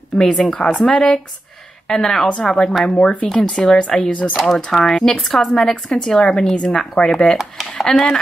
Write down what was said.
Amazing Cosmetics. And then I also have like my Morphe concealers. I use this all the time. NYX Cosmetics concealer. I've been using that quite a bit. And then